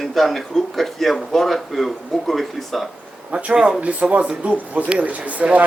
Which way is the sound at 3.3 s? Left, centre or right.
Centre.